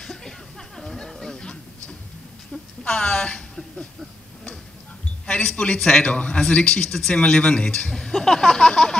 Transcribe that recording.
Heute ist Polizei da, also die Geschichte erzählen wir lieber nicht.